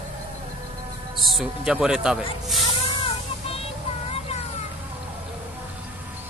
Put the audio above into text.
Jabodetabek.